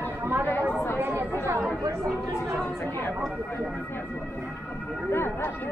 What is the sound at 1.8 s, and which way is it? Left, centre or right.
Speech, right.